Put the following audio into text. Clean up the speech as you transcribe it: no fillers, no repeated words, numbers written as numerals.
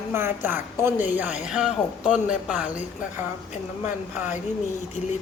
มาจากต้นใหญ่ๆ 5-6 ต้นในป่าลึกนะครับ เป็นน้ำมันพรายที่มีอิทธิฤทธิ์